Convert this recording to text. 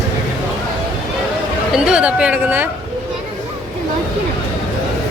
എന്തുവാ തപ്പി നടക്കുന്നത്?